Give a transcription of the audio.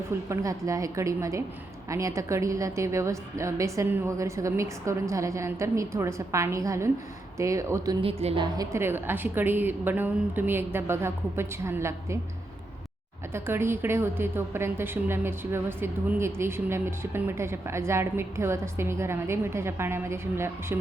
फूल पण घातलं आहे कढीमध्ये. आणि आता कढीला ते बेसन वगैरे सगळं मिक्स करून झाल्याच्यानंतर मी थोडंसं पाणी घालून ते ओतून घेतलेलं आहे. तर अशी कढी बनवून तुम्ही एकदा बघा, खूपच छान लागते. आता कढी इकडे होते तोपर्यंत शिमला मिरची व्यवस्थित धुवून घेतली. शिमला मिरची पण जाड मीठ ठेवत असते मी घरामध्ये, मिठाच्या पाण्यामध्ये शिमला.